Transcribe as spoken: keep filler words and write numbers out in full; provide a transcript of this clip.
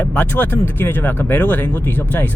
마초 같은 느낌의 좀 약간 매력가 된 것도 없잖아 있어.